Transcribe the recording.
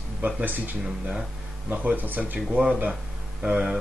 В относительном, да, находится в центре города.